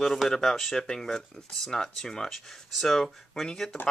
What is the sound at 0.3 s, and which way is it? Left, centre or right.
Speech, centre.